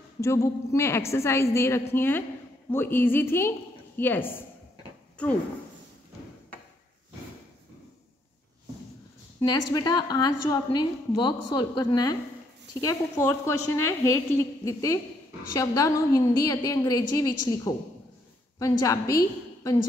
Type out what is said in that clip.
जो बुक में एक्सरसाइज दे रखी है वो इजी थी? Yes, true. Next बेटा आज जो आपने वर्क सोल्व करना है, ठीक है, वो फोर्थ क्वेश्चन है, हेठ ਦਿੱਤੇ ਸ਼ਬਦਾਂ ਨੂੰ ਹਿੰਦੀ ਅਤੇ ਅੰਗਰੇਜ਼ੀ ਵਿੱਚ ਲਿਖੋ। ਪੰਜਾਬੀ।